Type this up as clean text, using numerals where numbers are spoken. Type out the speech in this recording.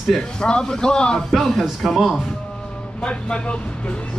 Stick. Stop the clock. A belt has come off. My belt.